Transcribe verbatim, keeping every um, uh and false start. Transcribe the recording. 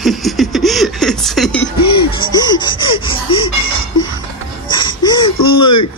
See? Look.